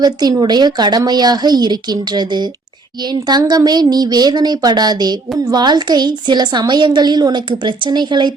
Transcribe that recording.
தெய்வத்தினுடைய கடமையாக இருக்கின்றது. என் தங்கமே, நீ வேதனைப்படாதே. உன் வாழ்க்கை சில சமயங்களில் உனக்கு பிரச்சனைகளை